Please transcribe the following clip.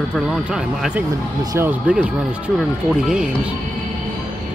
For a long time. I think Michelle's biggest run is 240 games.